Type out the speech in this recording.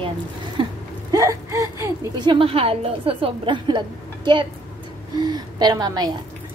Ayan. Hindi ko siya mahalo sa sobrang lagkit. Pero mamaya.